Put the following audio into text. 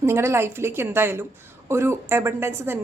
നിങ്ങളുടെ ലൈഫിലേക്ക് എന്തായാലും ഒരു എബണ്ടൻസ് തന്നെ.